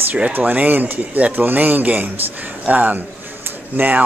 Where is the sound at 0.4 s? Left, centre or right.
Right.